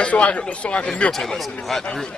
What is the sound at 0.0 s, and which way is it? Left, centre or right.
Speech, left.